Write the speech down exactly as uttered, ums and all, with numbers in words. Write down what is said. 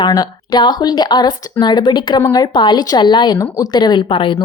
ആണ്. രാഹുലിന്റെ അറസ്റ്റ് നടപടിക്രമങ്ങൾ പാലിച്ചല്ല എന്നും ഉത്തരവിൽ പറയുന്നു.